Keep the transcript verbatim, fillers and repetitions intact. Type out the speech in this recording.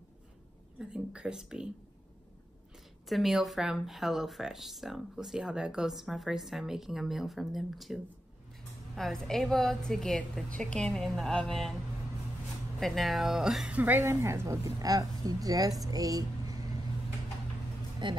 I think crispy. It's a meal from HelloFresh, so we'll see how that goes. It's my first time making a meal from them too. I was able to get the chicken in the oven, but now Braylon has woken up. He just ate, and